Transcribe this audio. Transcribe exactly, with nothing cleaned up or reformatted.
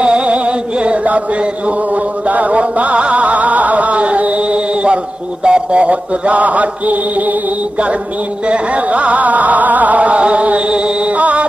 ये लबे फरसुदा बहुत राह की गर्मी से है।